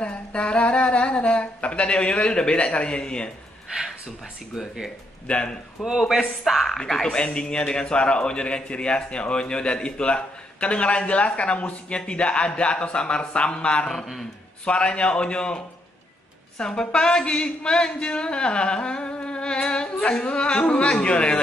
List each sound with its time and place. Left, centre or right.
0.0 s speech: left
3.7 s speech: right
4.6 s speech: centre
5.2 s speech: centre
5.9 s speech: centre
6.8 s speech: centre